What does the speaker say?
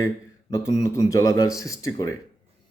নতুন নতুন জলাধার সৃষ্টি করে।